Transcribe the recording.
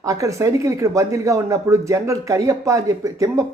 అక్కడ సైనికులు ఇక్కడ బందీలుగా ఉన్నప్పుడు జనరల్ కరియప్ప అని చెప్పి తిమ్మప్ప.